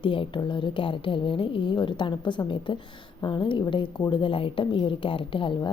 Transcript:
ആയിട്ടുള്ള ഒരു ക്യാരറ്റ് ഹൽവയാണ്. ഈ ഒരു തണുപ്പ് സമയത്ത് ആണ് ഇവിടെ കൂടുതലായിട്ടും ഈ ഒരു ക്യാരറ്റ് ഹൽവ.